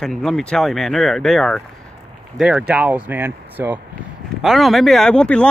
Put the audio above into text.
And let me tell you, man, they are dolls, man. So I don't know, maybe I won't be long.